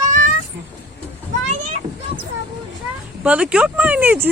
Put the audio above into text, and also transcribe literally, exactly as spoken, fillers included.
Balık yok burada. Balık yok mu anneciğim?